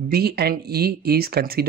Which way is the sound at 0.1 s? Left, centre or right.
Right.